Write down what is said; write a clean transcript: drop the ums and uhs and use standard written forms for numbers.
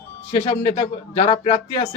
সেসব নেতা যারা প্রার্থী আছে।